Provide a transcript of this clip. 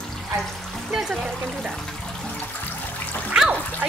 No, it's okay. I can do that. Ow! I